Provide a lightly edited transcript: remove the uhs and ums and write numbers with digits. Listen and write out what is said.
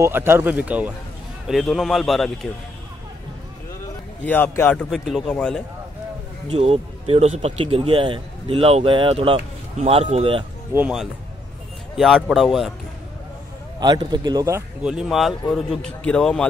वो 18 रुपये बिका हुआ है और ये दोनों माल 12 बिके हुए। ये आपके 8 रुपये किलो का माल है, जो पेड़ों से पक्के गिर गया है, ढीला हो गया है, थोड़ा मार्क हो गया, वो माल है। ये 8 पड़ा हुआ है आपके 8 रुपये किलो का गोली माल। और जो गिरा हुआ माल।